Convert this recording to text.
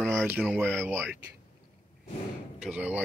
Organized in a way I like, because I like.